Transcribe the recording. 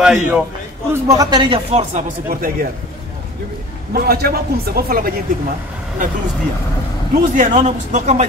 Ayo. Rus, bo ka tene dja forsa pa suporta e gera. Ma otcha bo kumsa, bo fala ba djinti kuma na 2 dia. 2 dia no kamba